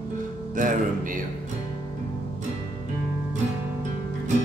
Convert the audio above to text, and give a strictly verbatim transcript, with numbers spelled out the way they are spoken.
They're a mirror.